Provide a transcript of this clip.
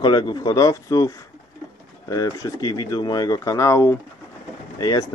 Kolegów hodowców, wszystkich widzów mojego kanału. Jestem.